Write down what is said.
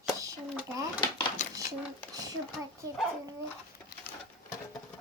Şimdi şu paketini.